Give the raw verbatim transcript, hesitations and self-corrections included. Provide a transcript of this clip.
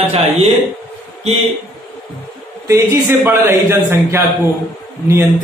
चाहिए कि तेजी से बढ़ रही जनसंख्या को नियंत्रित।